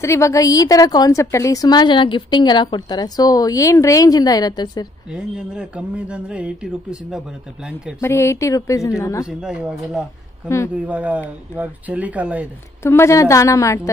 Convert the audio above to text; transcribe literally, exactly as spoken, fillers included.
Sir, ಇವಾಗ ಈ ತರ ಕಾನ್ಸೆಪ್ಟ್ ಅಲ್ಲಿ ಸುಮಾರು ಜನ ಗಿಫ್ಟಿಂಗ್ ಎಲ್ಲ ಕೊಡ್ತಾರೆ. ಸೊ ಏನ್ ರೇಂಜ್ ಇಂದ ಇರುತ್ತೆ ಸರ್? ರೇಂಜ್ ಅಂದ್ರೆ ಕಮ್ಮಿದಂದ್ರೆ ಏಯ್ಟಿ ರುಪೀಸ್ ಇಂದ ಬರುತ್ತೆ ಬ್ಲಾಂಕೆಟ್. ಬರೀ ಏಯ್ಟಿ ರುಪೀಸ್ ಇಂದ? ರುಪೀಸ್ ಇಂದ ಇವಾಗೆಲ್ಲ ಕಮ್ಮಿದು. ಇವಾಗ ಇವಾಗ ಚಳಿಕಾಲ ಇದೆ. ತುಂಬಾ ಜನ ದಾನ ಮಾಡ್ತಾರೆ.